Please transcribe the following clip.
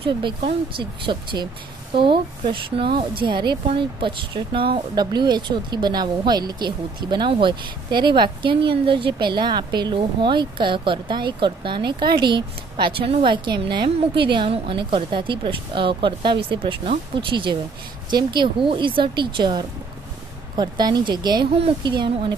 છે ભાઈ, કોણ શિક્ષક છે? તો પ્રશ્ન જ્યારે પણ પ્રશ્ન WHOથી બનાવવો હોય, એટલે કે હુથી બનાવવો હોય, ત્યારે વાક્યની અંદર જે પહેલાં આપેલો હોય કર્તા, એ કર્તાને કાઢી પાછળનું વાક્ય એમના એમ મૂકી દેવાનું અને કર્તા વિશે પ્રશ્ન પૂછી જવાય. જેમ કે "Who is a teacher?" કર્તાની જગ્યાએ હુ મૂકી દેવાનું અને.